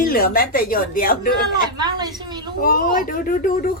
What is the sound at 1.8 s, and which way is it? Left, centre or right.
Speech, centre.